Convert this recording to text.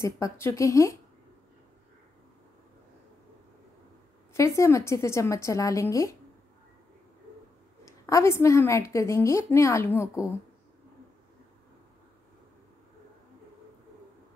से पक चुके हैं। फिर से हम अच्छे से चम्मच चला लेंगे। अब इसमें हम ऐड कर देंगे अपने आलूओं को।